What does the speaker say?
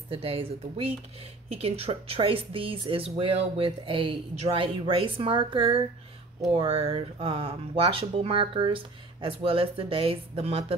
The days of the week. He can trace these as well with a dry erase marker or washable markers, as well as the days, the month.